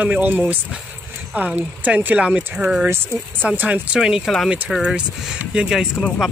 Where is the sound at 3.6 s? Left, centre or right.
Centre.